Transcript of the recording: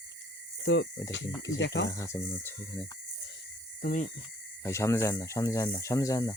তো ওই দেখেন কিছু একটা দেখাও। রাখা আছে মনে হচ্ছে এখানে। তুমি ভাই সামনে যান না, সামনে যান না, সামনে যান না।